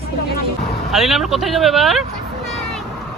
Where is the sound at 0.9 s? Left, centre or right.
Centre.